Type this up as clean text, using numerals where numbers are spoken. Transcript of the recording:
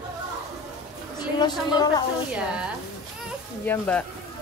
Silo-silo lah ya. Iya, Mbak.